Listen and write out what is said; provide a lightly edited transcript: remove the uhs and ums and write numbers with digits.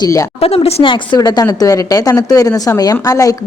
ഇല്ല. അപ്പൊ നമ്മുടെ സ്നാക്സ് ഇവിടെ തണുത്ത് വരട്ടെ. തണുത്ത് വരുന്ന സമയം ആ ലൈക്ക്